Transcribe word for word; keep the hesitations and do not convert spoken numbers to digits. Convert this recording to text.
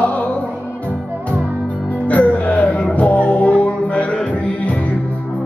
Ühel pool mere piir.